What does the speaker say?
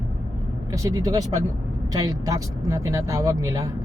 Kasi dito guys, pag child tax na tinatawag nila.